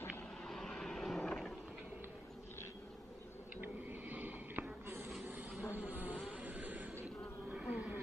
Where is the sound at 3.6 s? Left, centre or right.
Right.